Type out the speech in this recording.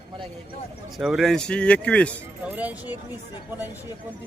मला घ्यायची. 8421. 8421 79 29.